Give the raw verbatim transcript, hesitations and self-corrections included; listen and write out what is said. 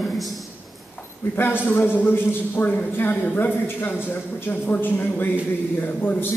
We passed a resolution supporting the county of refuge concept, which unfortunately the uh, Board of